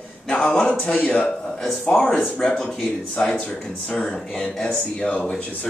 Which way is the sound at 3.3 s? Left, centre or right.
Left.